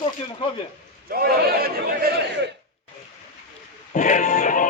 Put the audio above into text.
Polskie druhowie!